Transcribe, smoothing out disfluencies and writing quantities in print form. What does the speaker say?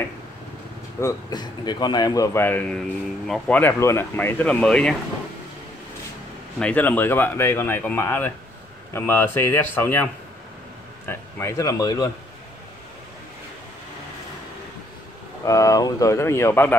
Cái con này em vừa về nó quá đẹp luôn này, máy rất là mới nhé. Máy rất là mới các bạn. Đây con này có mã đây, MCZ65. Đấy, máy rất là mới luôn. Hôm rồi rất là nhiều bác đặt.